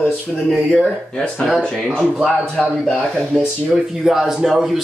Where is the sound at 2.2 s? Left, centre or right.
Centre.